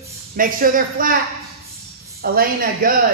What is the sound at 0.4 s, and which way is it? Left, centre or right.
Speech, right.